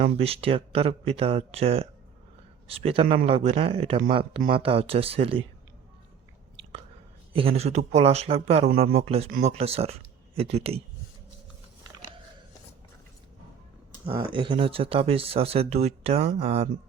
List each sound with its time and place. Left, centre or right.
0.0 s speech: right
7.3 s speech: right
14.3 s speech: right